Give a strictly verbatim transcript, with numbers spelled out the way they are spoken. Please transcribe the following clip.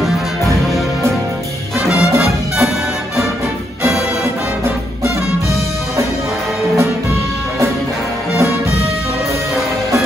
(no speech)